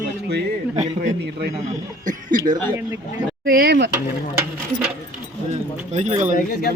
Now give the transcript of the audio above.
Same.